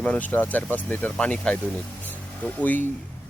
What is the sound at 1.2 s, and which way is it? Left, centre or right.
Speech, left.